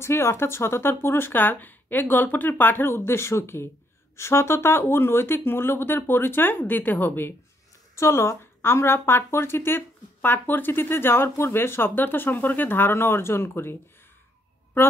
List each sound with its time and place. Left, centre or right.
0.0 s a woman's voice: left
7.9 s a woman's voice: left